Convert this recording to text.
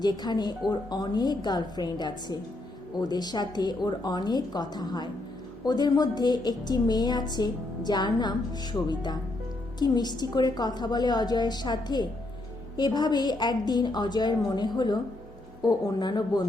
যেখানে ওর অনেক গার্লফ্রেন্ড আছে। ওদের সাথে ওর অনেক কথা হয়। ওদের মধ্যে একটি মেয়ে আছে যার নাম সবিতা। কি মিষ্টি করে কথা বলে অজয়ের সাথে। এভাবেই একদিন অজয়ের মনে হলো ও অন্যান্য।